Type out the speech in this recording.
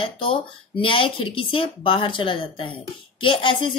तो न्याय खिड़की से बाहर चला जाता है। कि ऐसे।